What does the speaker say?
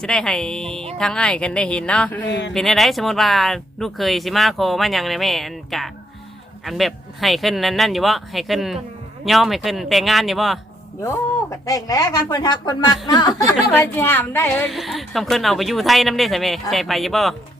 จะได้ให้ทางอ้ายกันได้เห็นเนาะเป็นอะไรสมมติว่าลูกเคยสิมาขอมาหยังเนี่ยแม่อันกะ อันแบบให้ขึ้นนั่นนั่นอยู่บ่ให้ขึ้นยอมให้ขึ้นแต่งงานอยู่บ่ โยก็แต่งแล้วกันเพิ่นฮักเพิ่นมักเนาะ ไปสิห้ามได้เอ้ย คำขึ้นเอาไปอยู่ไทยน้ำได้ใช่ไหมใช่ไปอยู่บ่